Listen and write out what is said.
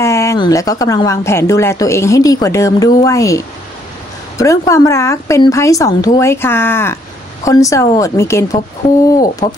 ง และก็กำลังวางแผนดูแลตัวเองให้ดีกว่าเดิมด้วย เรื่องความรักเป็นไพ่สองถ้วยค่ะ คนโสดมีเกณฑ์พบคู่พบ